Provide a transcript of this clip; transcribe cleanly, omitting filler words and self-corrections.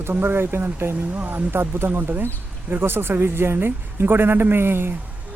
తొందరగా అయిపోయిందంటే టైమింగ్ అంత అద్భుతంగా ఉంటుంది. ఇక్కడికి వస్తే ఒకసారి విజిట్ చేయండి. ఇంకోటి ఏంటంటే మీ